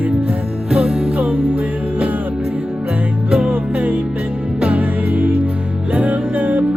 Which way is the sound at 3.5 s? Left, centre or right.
Right.